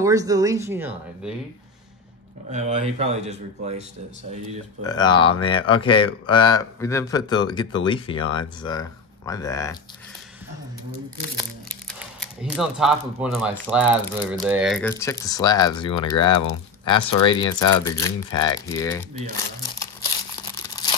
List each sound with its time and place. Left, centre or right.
0.0 s speech: centre
2.5 s speech: centre
4.8 s speech: centre
11.7 s speech: centre